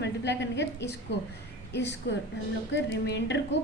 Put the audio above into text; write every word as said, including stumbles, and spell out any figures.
Multiply करने के बाद इसको इसको हम लोग के रिमाइंडर को।